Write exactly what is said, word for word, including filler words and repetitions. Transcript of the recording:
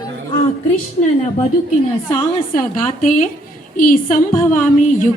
ಆ ಕೃಷ್ಣನ ಬದುಕಿನ ಸಾಹಸ ಗಾಥೆಯೇ ಈ ಸಂಭವಾಮಿ.